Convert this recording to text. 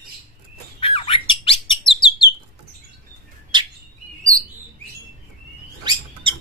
(no speech)